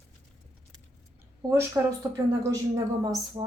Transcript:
Łyżkę roztopionego zimnego masła.